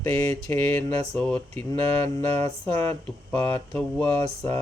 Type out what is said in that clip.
tejena sotthinā nassantupaddavā